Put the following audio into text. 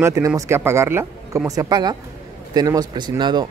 Tenemos que apagarla. ¿Cómo se apaga? Tenemos presionado.